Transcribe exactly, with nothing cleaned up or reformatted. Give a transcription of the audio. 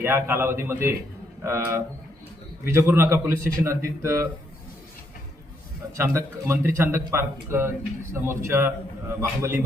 या कालावधीमध्ये अ, विजापूर नाका पोलीस स्टेशन हद्दीत अ, चांदक मंत्री चांदक पार्क अ, समोरच्या अ, बाहुबली.